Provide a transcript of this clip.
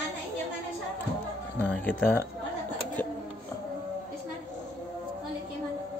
Nah, kita.